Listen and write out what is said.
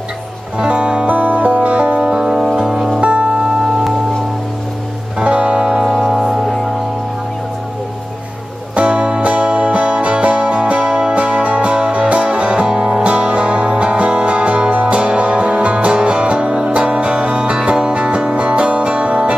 (no speech)